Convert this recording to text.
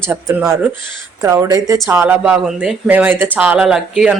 చెప్తున్నారు. క్రౌడ్ అయితే చాలా బాగుంది. మేమైతే చాలా లక్కీ.